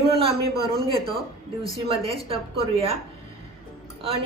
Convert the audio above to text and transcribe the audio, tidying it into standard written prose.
म्हणून आम्ही भरून घेतो, दिवशीमध्ये स्टफ करूया. आणि